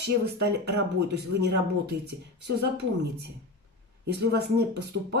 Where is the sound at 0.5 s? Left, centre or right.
Right.